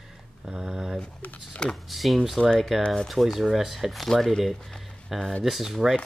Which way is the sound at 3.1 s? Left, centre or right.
Centre.